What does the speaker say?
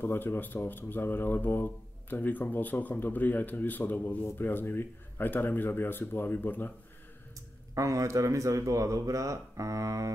Podľa teba stalo v tom závere, lebo ten výkon bol celkom dobrý, aj ten výsledok bol priaznivý. Aj tá remíza by asi bola výborná. Áno, aj tá remíza by bola dobrá a